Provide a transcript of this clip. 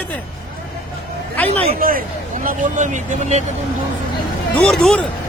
ते काही नाही. त्यांना बोललोय मी, ते म्हणले याच्यातून धूर. धूर धूर.